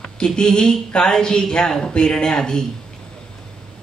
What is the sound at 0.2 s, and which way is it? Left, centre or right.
Speech, centre.